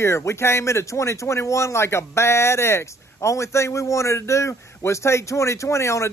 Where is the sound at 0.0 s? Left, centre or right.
Left.